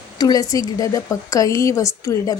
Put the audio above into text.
ತುಳಸಿ ಗಿಡದ ಪಕ್ಕ ಈ ವಸ್ತು ಇಡಬೇಕು.